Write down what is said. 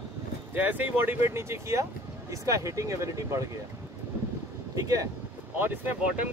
जैसे ही body weight नीचे किया इसका हिटिंग एबिलिटी बढ़ गया, ठीक है। और इसमें बॉटम।